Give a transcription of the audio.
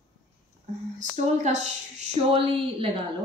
Stall का shawl ही लगा लो।